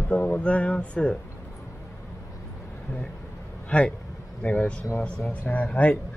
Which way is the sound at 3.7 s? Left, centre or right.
Centre.